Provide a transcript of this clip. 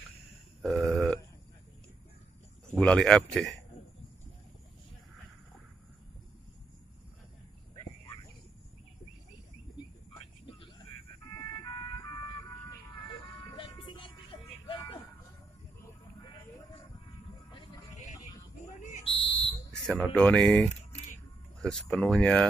Gulali FC. Cristiano Doni sepenuhnya.